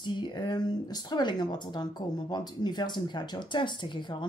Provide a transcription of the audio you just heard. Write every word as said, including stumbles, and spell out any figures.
Die um, strubbelingen wat er dan komen. Want het universum gaat jou testen, gegarandeerd.